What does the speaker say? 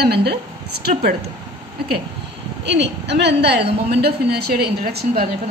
Elemental strip എടുത്തു. Okay, ഇനി നമ്മൾ എന്തായിരുന്നു മൊമെന്റ് ഓഫ് ഇനേഷ്യയുടെ ഇൻട്രഡക്ഷൻ പറഞ്ഞപ്പോൾ?